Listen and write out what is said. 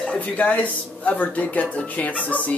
If you guys ever did get the chance to see